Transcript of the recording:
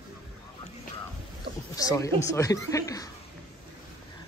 Oh, sorry, I'm sorry.